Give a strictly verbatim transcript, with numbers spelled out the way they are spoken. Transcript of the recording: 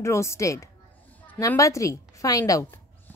Roasted. Number three, find out.